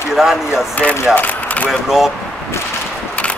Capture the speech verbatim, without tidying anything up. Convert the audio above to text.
Najkorumpiranija zemlja u Evropi.